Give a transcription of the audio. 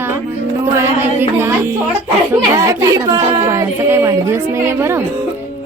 तुम्हाला माहिती का, असं बघितलं तर आमच्या बाळाचा काही वाढदिवस नाहीये बरं.